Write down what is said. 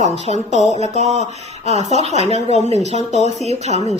2 ช้อนโต๊ะ แล้วก็ซอสหอยนางรม 1 ช้อนโต๊ะซีอิ๊วขาว 1